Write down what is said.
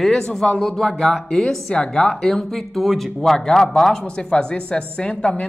Vezes o valor do H. Esse H é amplitude. O H basta você fazer 60 menos